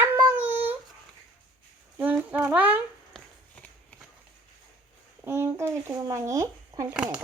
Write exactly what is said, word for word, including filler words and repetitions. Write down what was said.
멍이 눈사람 윤곽이 되게 많이 관통해가.